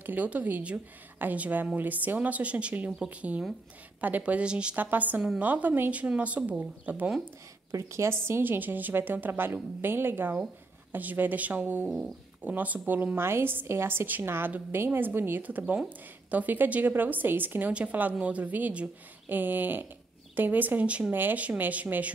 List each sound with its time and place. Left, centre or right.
0.0 s a woman's voice: right
4.7 s a woman's voice: right
6.9 s a woman's voice: right
7.7 s a woman's voice: right
8.2 s a woman's voice: right
15.4 s a woman's voice: right
21.1 s a woman's voice: right
21.4 s a woman's voice: right